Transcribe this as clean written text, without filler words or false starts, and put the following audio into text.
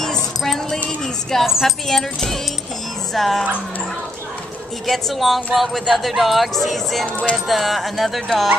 He's friendly. He's got puppy energy. He gets along well with other dogs. He's in with another dog.